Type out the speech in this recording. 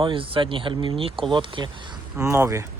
Нові задні гальмівні колодки нові.